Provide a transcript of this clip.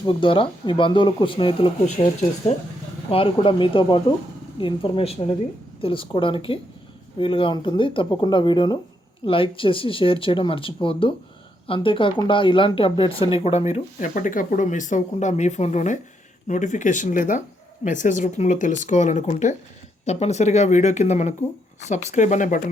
Facebook ద్వారా మీ బంధువులకు, స్నేహితులకు షేర్ చేస్తే వారు కూడా మీతో పాటు ఈ ఇన్ఫర్మేషన్ అనేది తెలుసుకోవడానికి వీలుగా ఉంటుంది. తప్పకుండా వీడియోను లైక్ చేసి షేర్ చేయడం మర్చిపోవద్దు. అంతేకాకుండా ఇలాంటి అప్డేట్స్ అన్నీ కూడా మీరు ఎప్పటికప్పుడు మిస్ అవ్వకుండా మీ ఫోన్లోనే నోటిఫికేషన్ లేదా మెసేజ్ రూపంలో తెలుసుకోవాలనుకుంటే తప్పనిసరిగా వీడియో కింద మనకు సబ్స్క్రైబ్ అనే బటన్.